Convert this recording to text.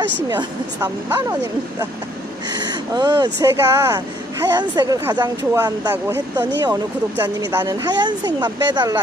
하시면 3만원입니다. 제가 하얀색을 가장 좋아한다고 했더니 어느 구독자님이 나는 하얀색만 빼달라.